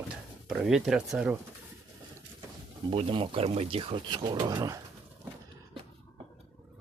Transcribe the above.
Провітряться, будемо кормити їх от скоро.